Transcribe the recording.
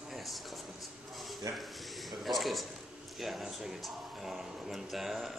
Yes, Kaufmann's. Yeah. That's good. Yeah, that's very good. I went there.